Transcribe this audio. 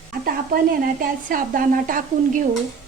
आता आपण आहे ना त्यात साबुदाणा टाकून घेऊ.